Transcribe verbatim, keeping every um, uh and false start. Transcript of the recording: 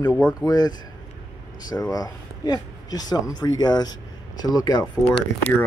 To work with. So uh, yeah, just something for you guys to look out for if you're